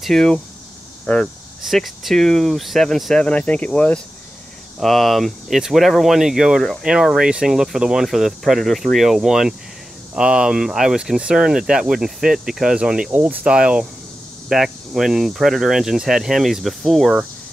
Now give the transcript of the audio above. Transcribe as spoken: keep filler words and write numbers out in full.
Two or six two seven seven, I think it was. Um, it's whatever one you go to N R Racing, look for the one for the Predator three oh one. Um, I was concerned that that wouldn't fit because on the old style, back when Predator engines had Hemis before,